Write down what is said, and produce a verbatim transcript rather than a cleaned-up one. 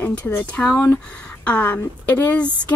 Into the town. Um, it is gonna